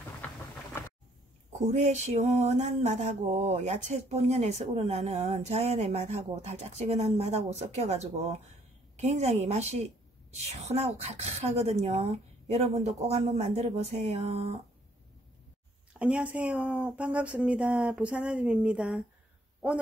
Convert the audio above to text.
굴의 시원한 맛하고 야채 본연에서 우러나는 자연의 맛하고 달짝지근한 맛하고 섞여가지고 굉장히 맛이 시원하고 칼칼하거든요. 여러분도 꼭 한번 만들어 보세요. 안녕하세요. 반갑습니다. 부산아줌입니다. 오늘